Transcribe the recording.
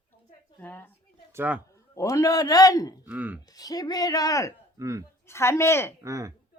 자, 오늘은 11월 3일.